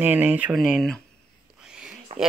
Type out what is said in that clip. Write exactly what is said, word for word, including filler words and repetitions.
Nene, eso neno.